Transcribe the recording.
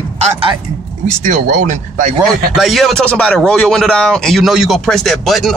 We still rolling. Like, roll, like you ever told somebody to roll your window down and you know you go press that button?